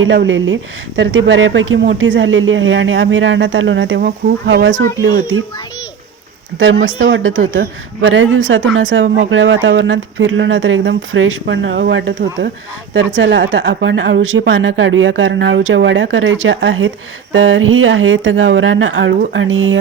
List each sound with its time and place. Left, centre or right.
0.0 s speech: right
7.0 s speech: right